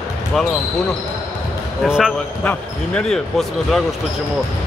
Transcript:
Hvala vam puno. E sad, da. I meni je posebno drago što ćemo